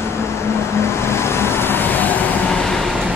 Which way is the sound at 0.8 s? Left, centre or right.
Left.